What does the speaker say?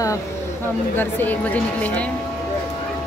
हम घर से 1 बजे निकले हैं।